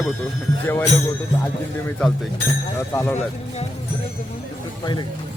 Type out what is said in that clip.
होतो, जेवायला होतो, आज दिंडी मी चालतोय, चालवलाय. पहिले.